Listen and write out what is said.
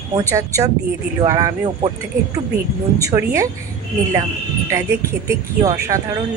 মোচার চপ দিয়ে দিল, আর আমি ওপর থেকে একটু বিট নুন ছড়িয়ে নিলাম। এটা যে খেতে কি অসাধারণ।